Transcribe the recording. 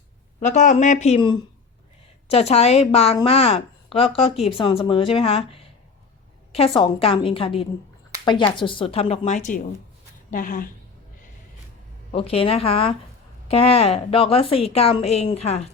แล้วก็แม่พิมพ์ จะใช้บางมาก แล้วก็กลีบสม่ำเสมอใช่ไหมคะ แค่2 กรัมเองค่ะดิน ประหยัดสุดๆทำดอกไม้จิ๋ว นะคะ โอเคนะคะ แค่ดอกละ4 กรัมเองค่ะ